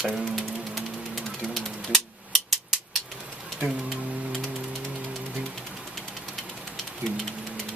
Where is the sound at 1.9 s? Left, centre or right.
Centre.